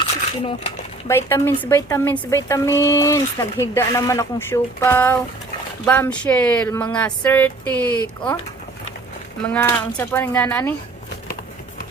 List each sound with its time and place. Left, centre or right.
0.4 s speech: centre
1.1 s a woman's voice: centre
9.5 s a woman's voice: centre